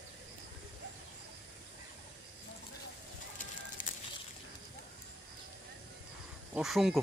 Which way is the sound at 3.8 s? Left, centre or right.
Left.